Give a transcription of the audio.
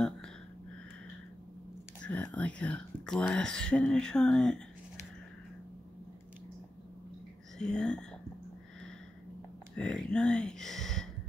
It's got like a glass finish on it. See that? Very nice.